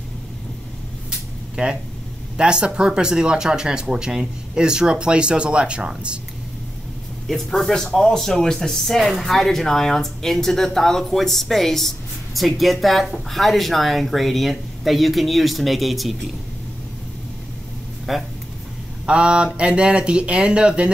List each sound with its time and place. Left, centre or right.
1.6 s speech: centre
7.2 s speech: centre
18.1 s speech: centre
19.0 s speech: right